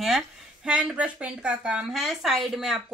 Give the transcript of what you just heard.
है, hand brush paint का काम है। साइड में आपको।